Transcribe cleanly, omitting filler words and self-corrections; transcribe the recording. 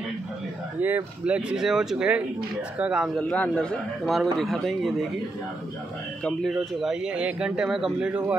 ये ब्लैक शीशे हो चुके हैं, इसका काम चल रहा है अंदर से, तुम्हारे को दिखाते हैं। ये देखिए कंप्लीट हो चुका है, ये 1 घंटे में कंप्लीट हुआ।